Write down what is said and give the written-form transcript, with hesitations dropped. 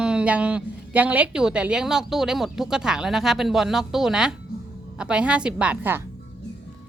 ยังเล็กอยู่แต่เลี้ยงนอกตู้ได้หมดทุกกระถางแล้วนะคะ เป็นบอลนอกตู้นะ เอาไป50 บาทค่ะ